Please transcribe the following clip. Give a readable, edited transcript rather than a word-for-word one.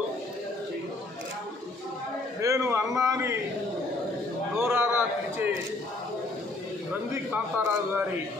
నేను అన్నాని నోరారా పిలిచే గ్రంధి కాంతారావు గారి.